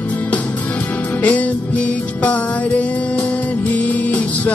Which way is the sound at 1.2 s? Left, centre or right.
Left.